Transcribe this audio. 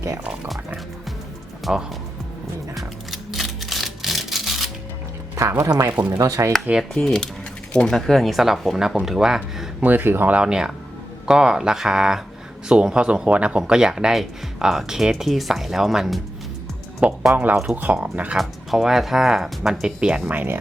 แกะออกก่อนนะ โอ้โหนี่นะครับ ถามว่าทำไมผมถึงต้องใช้เคสที่คลุมทั้งเครื่องนี้สำหรับผมนะ ผมถือว่ามือถือของเราเนี่ย ก็ราคาสูงพอสมควรนะ ผมก็อยากได้ เคสที่ใส่แล้วมัน ปกป้องเราทุกขอบนะครับ เพราะว่าถ้ามันไปเปลี่ยนใหม่เนี่ย